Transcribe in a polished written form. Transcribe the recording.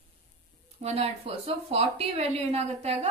104. So 40 value ಏನಾಗುತ್ತೆ ಆಗ?